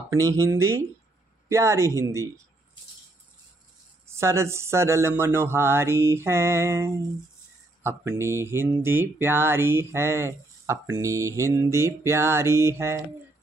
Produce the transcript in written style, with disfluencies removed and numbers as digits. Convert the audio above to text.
अपनी हिंदी प्यारी हिंदी, सरस सरल मनोहारी है। अपनी हिंदी प्यारी है, अपनी हिंदी प्यारी है।